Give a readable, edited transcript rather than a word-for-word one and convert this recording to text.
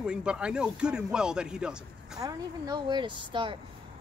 But I know good and well that he doesn't. I don't even know where to start.